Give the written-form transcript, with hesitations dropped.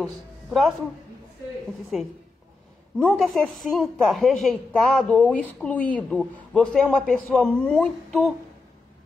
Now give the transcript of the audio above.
Próximo? 26. Nunca se sinta rejeitado ou excluído. Você é uma pessoa muito